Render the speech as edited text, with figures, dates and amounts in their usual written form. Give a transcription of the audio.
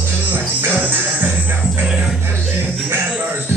Feeling like a